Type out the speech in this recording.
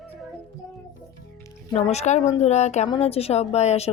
নমস্কার বন্ধুরা, কেমন আছো সবাই? আশা